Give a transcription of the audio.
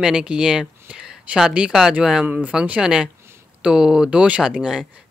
मैंने किए हैं। शादी का जो है फंक्शन है, तो दो शादियां हैं।